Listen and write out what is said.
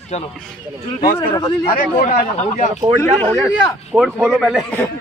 चलो। अरे कोड आ हो गया, कोड क्या हो गया, कोड खोलो पहले।